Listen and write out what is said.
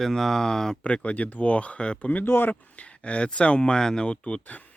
На прикладі двох помідор. Це у мене отут.